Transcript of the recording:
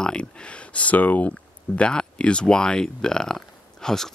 So that is why the Huskfirm